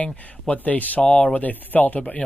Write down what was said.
what they saw or what they felt about,